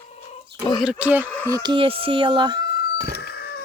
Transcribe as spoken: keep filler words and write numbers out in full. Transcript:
Огірки, які я сіяла.